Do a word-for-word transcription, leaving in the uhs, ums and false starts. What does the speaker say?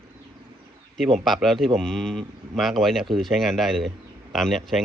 ที่ผมปรับแล้วที่ผม mark เอาไว้เนี่ยคือใช้งานได้เลย ตามเนี้ยใช้